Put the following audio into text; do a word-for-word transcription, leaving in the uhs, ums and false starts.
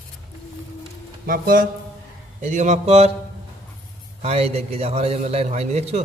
মাপ কর, এদিকে মাপ কর। হ্যাঁ, এই দেখ যা হরাইজন্টাল লাইন হয়নি, দেখছো?